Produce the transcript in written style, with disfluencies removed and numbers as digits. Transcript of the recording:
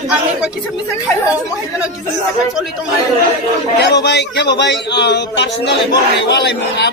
Ang eko kisa misa khaio, mo hai kheno kisa misa khai choli tongnai. Kebo bai personally borokni walaimung.